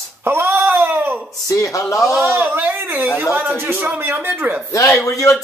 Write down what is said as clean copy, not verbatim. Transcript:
Hello! See, hello. Hello, lady. Why don't Hello to you show me your midriff? Hey, will you?